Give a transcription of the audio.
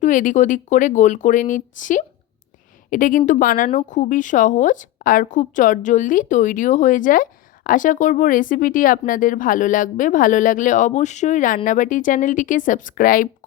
একটু এদিক ওদিক করে গোল করে নিচ্ছি। এটা কিন্তু বানানো খুবই সহজ আর খুব চটজলদি তৈরিও হয়ে যায়। আশা করব রেসিপিটি আপনাদের ভালো লাগবে। ভালো লাগলে অবশ্যই রান্নাবাটি চ্যানেলটিকে সাবস্ক্রাইব।